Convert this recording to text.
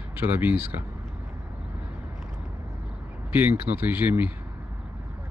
Czelabińska. Piękno tej ziemi.